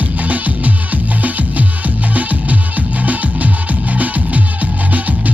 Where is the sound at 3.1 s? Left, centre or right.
Right.